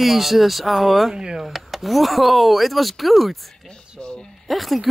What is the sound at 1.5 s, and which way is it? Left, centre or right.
Speech, centre.